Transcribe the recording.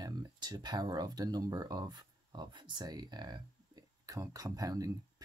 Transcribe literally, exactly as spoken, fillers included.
um, to the power of the number of, of say, uh, com compounding.